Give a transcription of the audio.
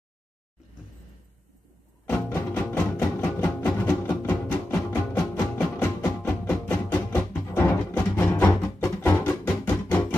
(no speech)